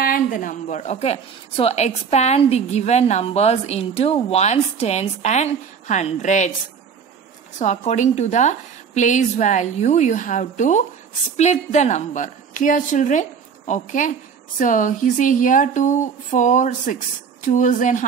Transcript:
The number. Okay, so expand the given numbers into ones, tens and hundreds. So according to the place value, you have to split the number. Clear, children? Okay, so you see here 2, 4, 6. 2 is in